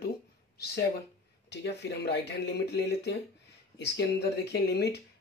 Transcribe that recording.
to 7, ठीक है। फिर हम right hand limit ले लेते हैं। इसके अंदर देखिए लिमिट।